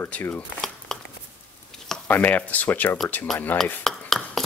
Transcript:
I may have to switch over to my knife.